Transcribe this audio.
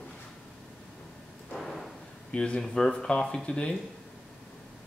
Using Verve coffee today.